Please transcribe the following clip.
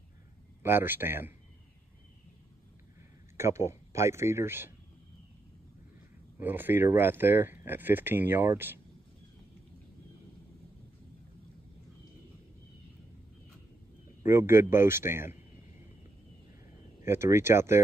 Ladder stand. Couple pipe feeders. Little feeder right there at 15 yards. Real good bow stand. You have to reach out there.